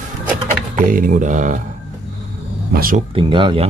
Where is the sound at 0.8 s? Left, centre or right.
Right.